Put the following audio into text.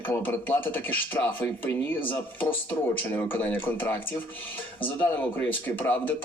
Передплати, так і штрафи і пені за прострочене виконання контрактів. За даними «Української правди».